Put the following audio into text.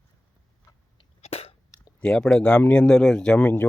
જે આપણે ગામની અંદર જમીન.